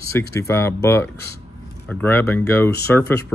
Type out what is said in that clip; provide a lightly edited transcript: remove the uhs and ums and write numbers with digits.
65 bucks. A grab and go surface.